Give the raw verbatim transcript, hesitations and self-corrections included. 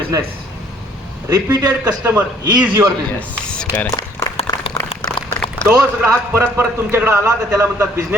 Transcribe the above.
Business. Repeated customer is your business. Correct. तोच ग्राहक परत परत तुमच्याकडे आला तर त्याला म्हणतात बिझनेस.